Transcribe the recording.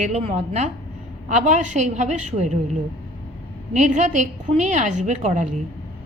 এলো মদনা, আবার সেইভাবে শুয়ে রইল। নির্ঘাত এক্ষুনি আসবে করালি।